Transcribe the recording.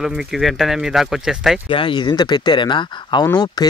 మీకు వెంటనే మీ దాకా వచ్చేస్తాయి. ఇది ఇంత పెట్టారేమా? అవును.